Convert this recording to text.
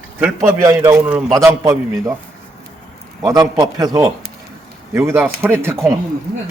들밥이 아니라 오늘은 마당밥입니다. 마당밥 해서 여기다가 서리태콩.